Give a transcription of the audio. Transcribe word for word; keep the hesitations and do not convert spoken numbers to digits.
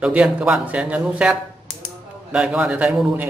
Đầu tiên các bạn sẽ nhấn nút set. Đây, các bạn sẽ thấy module.